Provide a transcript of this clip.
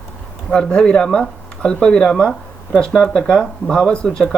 ಅರ್ಧವಿರಾಮ, ಅಲ್ಪವಿರಾಮ, ಪ್ರಶ್ನಾರ್ಥಕ, ಭಾವಸೂಚಕ.